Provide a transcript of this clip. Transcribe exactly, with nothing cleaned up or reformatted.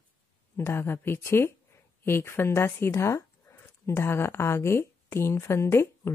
धागा पीछे, एक फंदा सीधा, धागा आगे, तीन फंदे।